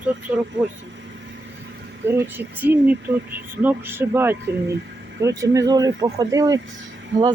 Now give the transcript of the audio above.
548. Коротше, ціни тут сногсшибательні. Коротше, ми з Олею походили, глаза.